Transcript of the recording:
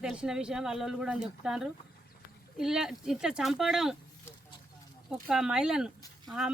తెలిసిన విషయం వాళ్ళు కూడా చెప్తారు. ఇలా ఇట్లా చంపడం ఒక మహిళను, ఆ.